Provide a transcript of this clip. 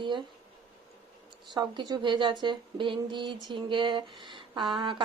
দিয়ে সব কিছু ভেজ আছে, ভেন্ডি, ঝিঙে।